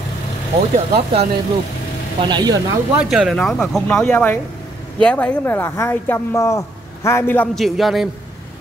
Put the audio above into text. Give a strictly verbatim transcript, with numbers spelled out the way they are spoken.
Hỗ trợ góp cho anh em luôn. Và nãy giờ nói quá trời là nói mà không nói giá bán. Giá bán cái này là hai trăm hai mươi lăm triệu cho anh em.